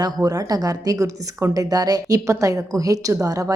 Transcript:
ಹೋರಾಟಗಾರ್ತಿ ಗುರುತಿಸಿಕೊಂಡಿದ್ದಾರೆ. 25ಕ್ಕೂ ಹೆಚ್ಚು ಧಾರಾವಾಹಿ.